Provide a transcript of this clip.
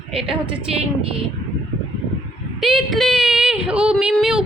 এটা হচ্ছে চেঙ্গি। তিতলি ও মিম্মি।